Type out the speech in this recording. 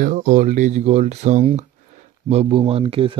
Old is gold song Babbu Maan के।